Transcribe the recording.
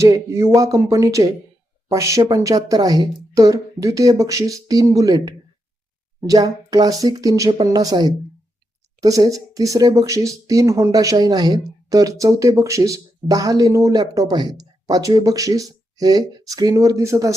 जे युवा कंपनीचे 575 आहे. तर द्वितीय बक्षीस तीन बुलेट, ज्या क्लासिक 350 आहेत. तसेच तिसरे बक्षीस तीन होंडा शाईन आहेत. तर चौथे बक्षीस 10 लेनोवो लॅपटॉप आहेत. पाचवे बक्षीस हे स्क्रीनवर दिसत.